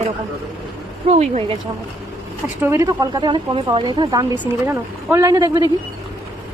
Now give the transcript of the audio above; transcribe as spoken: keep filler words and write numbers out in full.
এরকম পুরো উইক হয়ে গেছে আমার। আর স্ট্রবেরি তো কলকাতায় অনেক কমে পাওয়া যায়, এখানে দাম বেশি নেবে জানো। অনলাইনে দেখবে দেখি।